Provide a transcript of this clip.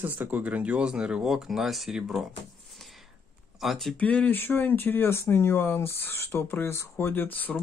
Такой грандиозный рывок на серебро. А теперь еще интересный нюанс, что происходит с рублем.